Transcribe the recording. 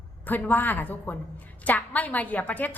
เพิ่นว่าค่ะทุกคนจะไม่มาเหยียบประเทศ